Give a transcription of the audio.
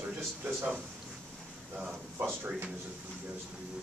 Just how frustrating is it for you guys to do this?